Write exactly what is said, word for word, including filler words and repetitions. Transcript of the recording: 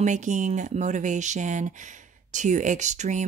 Making motivation to extreme.